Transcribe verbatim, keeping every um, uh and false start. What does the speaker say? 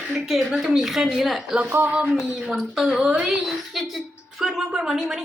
ในเกมน่าจะมีแค่นี้แหละ แล้วก็มี monster เอ้ย เพื่อนเพื่อนเพื่อนมานี่มานี่